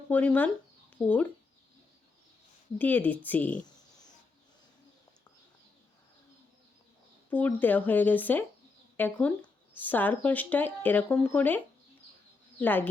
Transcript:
পরিমাণ পুর দিয়ে দিচ্ছি। পুর দেওয়া হয়ে গেছে। এখন চারপাশটা এরকম করে লাগিয়ে।